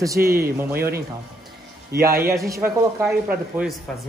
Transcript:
De mamãe oriental. E aí a gente vai colocar aí pra depois fazer.